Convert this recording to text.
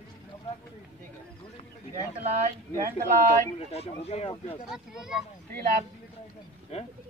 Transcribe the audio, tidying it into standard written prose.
Behind the line, behind the line. Three left.